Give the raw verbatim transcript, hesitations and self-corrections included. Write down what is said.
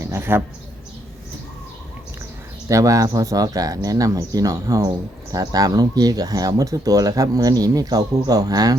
นะครับ แต่ว่าพศกะแนะนำให้พี่น้องเฮาถ้าตามหลวงพี่ก็ให้เอาหมดทุกตัวแล้วครับเมื่อนี้มีเก่าคู่เก่าหาง